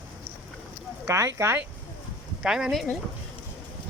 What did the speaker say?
ไกด์ไกด์ ไกด์มานี่มานี่